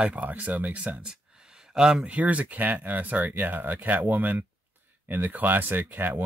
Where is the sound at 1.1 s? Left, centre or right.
Centre.